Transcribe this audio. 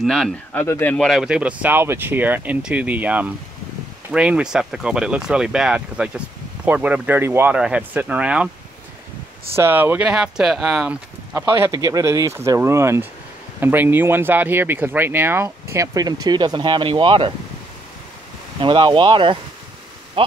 None, other than what I was able to salvage here into the rain receptacle, but it looks really bad because I just poured whatever dirty water I had sitting around. So we're gonna have to, I'll probably have to get rid of these because they're ruined and bring new ones out here, because right now Camp Freedom 2 doesn't have any water. And without water,